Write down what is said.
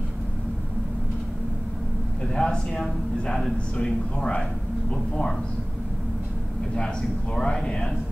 Potassium is added to sodium chloride. What forms? Potassium chloride and